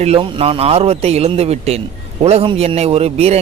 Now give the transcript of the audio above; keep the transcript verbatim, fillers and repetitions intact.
நான் ஆர்வத்தை இழந்துவிட்டேன். உலகம் என்னை ஒரு பீரங்கி.